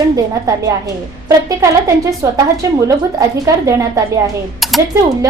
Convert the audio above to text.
देण्यात आले आहे. प्रत्येकाला त्यांचे स्वतःचे मूलभूत अधिकार देण्यात आले आहेत, ज्याचे उल्लंघन.